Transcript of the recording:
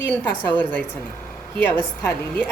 3 तासावर जायचं नाही, ही अवस्था आलेली.